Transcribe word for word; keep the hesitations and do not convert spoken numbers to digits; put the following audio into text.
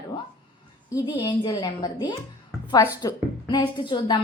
ఇది Angel నెంబర్ది first. Next చూద్దాం.